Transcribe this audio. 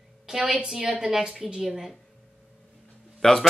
Can't wait to see you at the next PG event. That was